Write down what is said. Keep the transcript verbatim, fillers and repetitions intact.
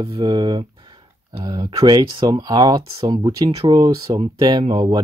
uh, uh, create some art, some boot intro, some theme or whatever.